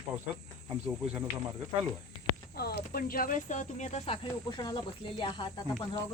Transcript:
पावसात आमचा उपोषणाचा मार्ग चालू आहे. पण ज्यावेळेस तुम्ही आता साखळी उपोषणाला बसलेले आहात, आता 15 ऑगस्ट.